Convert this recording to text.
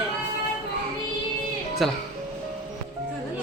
चला.